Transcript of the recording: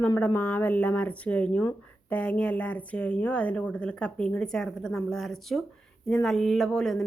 നമ്മുടെ മാവെല്ലാം അരച്ച് കഴിഞ്ഞു, തേങ്ങയെല്ലാം അരച്ച് കഴിഞ്ഞു. അതിന്റെ കൂട്ടത്തിൽ കപ്പയും കൂടി ചേർത്തിട്ട് നമ്മൾ അരച്ചു. ഇനി നല്ലപോലെ ഒന്ന്